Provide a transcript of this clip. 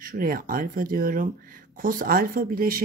Şuraya alfa diyorum. Kos alfa bileşeni.